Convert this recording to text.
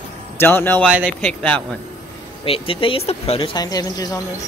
Don't know why they picked that one. Wait, did they use the prototype images on this?